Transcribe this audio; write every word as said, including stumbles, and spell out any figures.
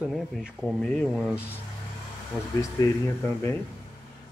Né? Pra gente comer umas, umas besteirinhas também.